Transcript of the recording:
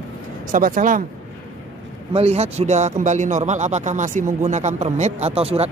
Sahabat Salam, melihat sudah kembali normal, apakah masih menggunakan permit atau surat